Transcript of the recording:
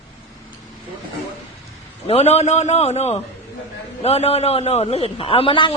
No, no, no, no, no, no, no, no, no ลื่นค่ะเอามานั่ง